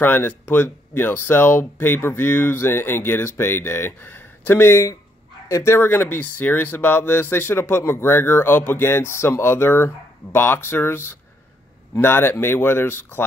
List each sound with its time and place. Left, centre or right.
0.0 s speech: left